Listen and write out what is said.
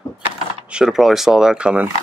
Should have probably saw that coming.